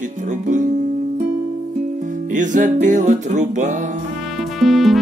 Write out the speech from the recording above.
Трубы, и запела труба.